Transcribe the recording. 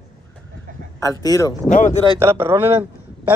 Al tiro. No, mentira, ahí está la perrona, miren.